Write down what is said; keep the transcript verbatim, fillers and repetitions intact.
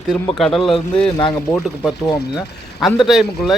திரும்ப கடல்லேருந்து நாங்கள் போட்டுக்கு பற்றுவோம் அப்படின்னா அந்த டைமுக்குள்ளே.